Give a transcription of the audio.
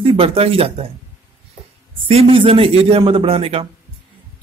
बढ़ता ही जाता है। सेम रीजन है एरिया मतलब बढ़ाने का।